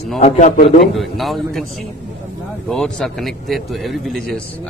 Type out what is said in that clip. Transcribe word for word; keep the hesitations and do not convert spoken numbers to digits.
No road, nothing doing. Now you can see roads are connected to every villages.